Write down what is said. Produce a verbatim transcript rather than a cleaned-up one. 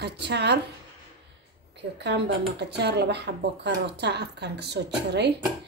Qajaar, cucumber ama qajaar, laba xabo karoota afkaan kasoo jaray.